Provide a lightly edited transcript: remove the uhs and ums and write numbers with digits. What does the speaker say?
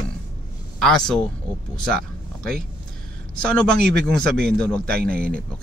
aso o pusa. Okay? So ano bang ibig kong sabihin doon? Huwag tayong naiinip. Okay?